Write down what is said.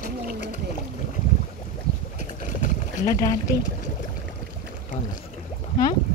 Hala, Daddy. Huh?